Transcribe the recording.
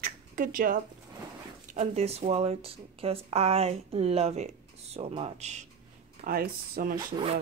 Good job on this wallet, because I love it so much. I so much love.